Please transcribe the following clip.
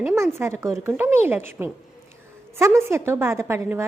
మనసారా కోరుకుంటూ మీ లక్ష్మి. సమస్యతో బాధపడని వారు.